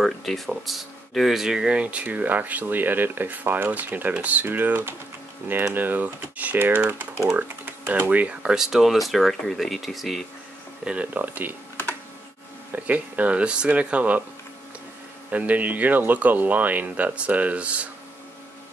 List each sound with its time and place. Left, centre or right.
0.0 s speech: centre; by 6.6 s right
7.3 s typing: right
8.1 s speech: right; by 10.2 s centre
10.9 s speech: right
12.7 s speech: right
15.3 s speech: right